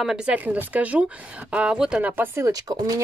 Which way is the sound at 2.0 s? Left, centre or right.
Right.